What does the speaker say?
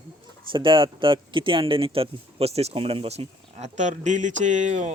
सध्या आता किती अंडे निघतात 35 कोंबड्यांपासून? आता डेलीचे.